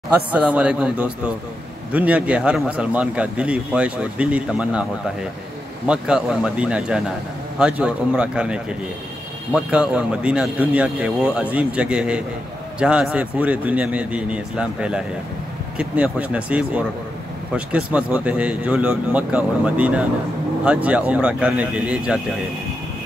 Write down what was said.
अस्सलाम वालेकुम दोस्तों, दुनिया के हर मुसलमान का दिली ख्वाहिश और दिली तमन्ना होता है मक्का और मदीना जाना, हज और उम्रा करने के लिए। मक्का और मदीना दुनिया के वो अजीम जगह है जहाँ से पूरे दुनिया में दीन इस्लाम फैला है। कितने खुशनसीब और खुशकिस्मत होते हैं जो लोग मक्का और मदीना हज या उम्रा करने के लिए जाते हैं।